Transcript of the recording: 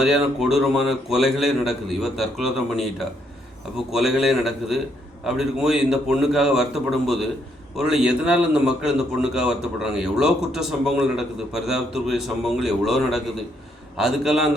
மாதிரியான கொடூரமான கொலைகளே நடக்குது. இவ தற்கொலை தான் பண்ணிக்கிட்டா. அப்போ கொலைகளே நடக்குது. அப்படி இருக்கும்போது இந்த பொண்ணுக்காக வருத்தப்படும் போது ஒருவேளை எதனால் இந்த மக்கள் இந்த பொண்ணுக்காக வருத்தப்படுறாங்க? எவ்வளோ குற்ற சம்பவங்கள் நடக்குது, பரிதாபத்திற்குரிய சம்பவங்கள் எவ்வளோ நடக்குது. அதுக்கெல்லாம்.